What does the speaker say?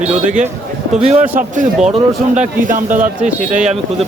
Video থেকে। তো viewer, সব থেকে বড় রসুনটা কী দামটা যাচ্ছে সেটাই আমি খুঁজে।